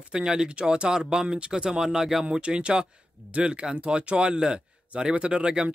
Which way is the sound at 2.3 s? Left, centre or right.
Right.